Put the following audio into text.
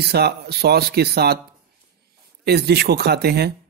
Sauce के साथ इस डिश को खाते हैं।